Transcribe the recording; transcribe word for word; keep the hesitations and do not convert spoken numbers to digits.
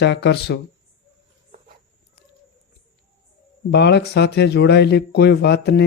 કરશો. બાળક સાથે જોડાયેલી કોઈ વાતને.